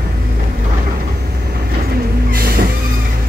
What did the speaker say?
(no speech)